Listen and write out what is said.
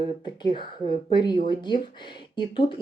таких періодів. І тут.